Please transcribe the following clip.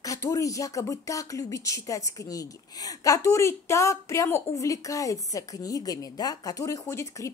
Который якобы так любит читать книги, который так прямо увлекается книгами, да, который ходит к